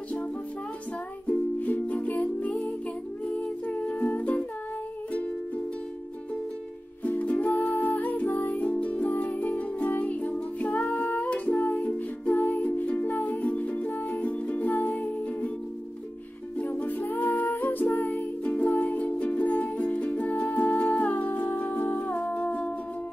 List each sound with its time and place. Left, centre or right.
1.6 s music: left
7.1 s music: left
16.5 s music: left